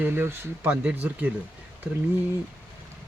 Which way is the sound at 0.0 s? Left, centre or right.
Right.